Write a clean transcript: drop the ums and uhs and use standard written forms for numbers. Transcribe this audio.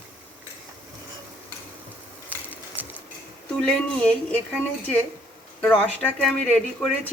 তুলে নিয়েই এখানে যে রসটাকে আমি রেডি করেছি।